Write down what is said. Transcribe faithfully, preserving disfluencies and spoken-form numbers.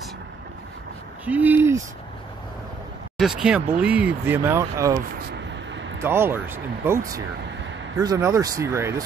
Jeez. Just can't believe the amount of dollars in boats here. Here's another Sea Ray. This